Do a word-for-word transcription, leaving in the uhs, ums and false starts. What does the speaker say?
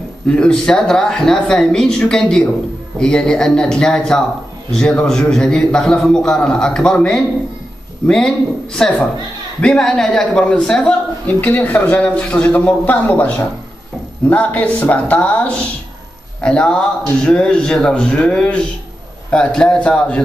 الأستاذ راه حنا فاهمين شنو كنديرو، هي لأن ثلاثة جذر جوج هذه داخله في المقارنة أكبر من من صفر، بما أن هذه أكبر من صفر يمكن لي نخرج أنا من تحت الجذر المربع مباشرة، ناقص سبعطاش على جوج جذر جوج آه ثلاثة جذر.